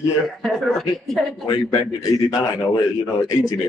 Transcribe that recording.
Yeah. Way back in 89 or 18.